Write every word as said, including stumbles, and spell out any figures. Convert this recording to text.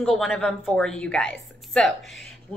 One of them for you guys. So